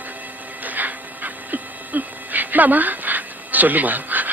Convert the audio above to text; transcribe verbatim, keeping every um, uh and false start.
மாமா. சொல்லுமா.